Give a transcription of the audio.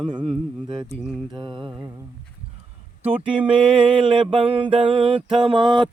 ಆನಂದದಿಂದ ತುಟಿ ಮೇಲೆ ಬಂದಂಥ ಮಾತು.